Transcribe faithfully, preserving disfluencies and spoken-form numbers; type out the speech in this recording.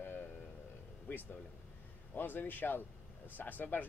Выставлено. Он завещал освобождение.